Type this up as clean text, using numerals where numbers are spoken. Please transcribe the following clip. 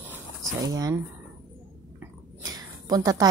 So, ayan. Punta tayo.